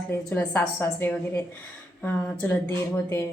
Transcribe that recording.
चुलत सासू सासरे वगैरे, चुलत दीर होते.